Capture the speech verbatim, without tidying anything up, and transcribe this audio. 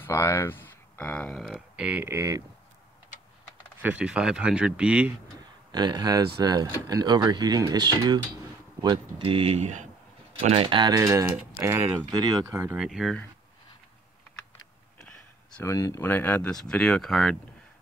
Five uh, A eight fifty-five hundred B, and it has uh, an overheating issue with the, when I added a, I added a video card right here. So when, when I add this video card,